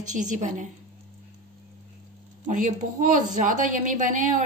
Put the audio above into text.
चीज़ी बने और ये बहुत ज़्यादा यमी बने। और।